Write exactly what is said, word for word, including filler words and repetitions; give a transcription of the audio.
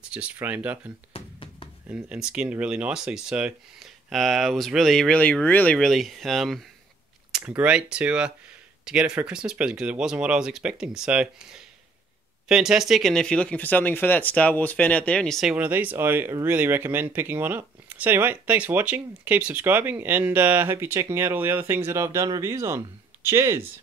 It's just framed up and, and, and skinned really nicely. So uh, it was really, really, really, really um, great to, uh, to get it for a Christmas present, 'cause it wasn't what I was expecting. So fantastic, and if you're looking for something for that Star Wars fan out there and you see one of these, I really recommend picking one up. So anyway, thanks for watching, keep subscribing, and I uh, hope you're checking out all the other things that I've done reviews on. Cheers!